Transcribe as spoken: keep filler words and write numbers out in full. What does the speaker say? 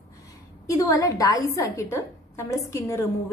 ഇതുപോലെ ഡൈസ് ആക്കിയിട്ട് നമ്മൾ സ്കിന്ന് റിമൂവ്.